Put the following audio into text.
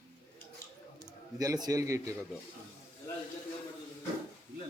ಇದೆಲ್ಲ ಸೇಲ್ಗೆ ಇಟ್ಟಿರೋದು. ಇಲ್ಲ.